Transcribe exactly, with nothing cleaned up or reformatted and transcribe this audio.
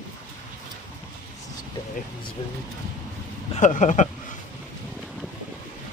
Stagsville.